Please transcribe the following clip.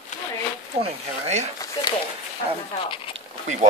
Morning. Morning, how are you? Good thanks. How can I help? We